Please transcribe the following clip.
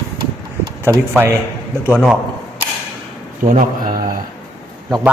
สวิตช์ไฟตัวนอก บ้าน